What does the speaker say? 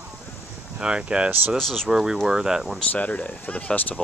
Alright guys, so this is where we were that one Saturday for the festival.